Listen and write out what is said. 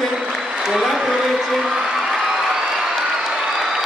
Que la aprovechen.